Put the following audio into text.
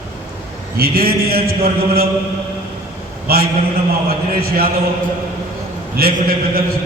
ఇదే నియోజకవర్గంలో మా ఇక్కడ ఉన్న మా వజ్రేష్ యాదవ్, లేకుంటే పెద్దలు.